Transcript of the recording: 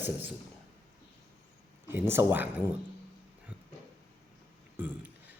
เสริฐสุด เห็นสว่างทั้งหมด